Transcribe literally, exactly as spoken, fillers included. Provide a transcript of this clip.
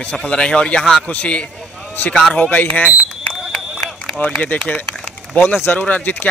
सफल रहे और यहाँ खुशी शिकार हो गई हैं। और ये देखिए बोनस जरूर अर्जित किया।